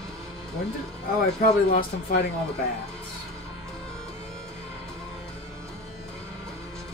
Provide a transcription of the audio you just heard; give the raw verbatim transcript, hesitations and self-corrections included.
When did... Oh, I probably lost him fighting all the bats.